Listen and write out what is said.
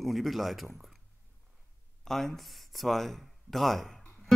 Nun die Begleitung. 1, 2, 3.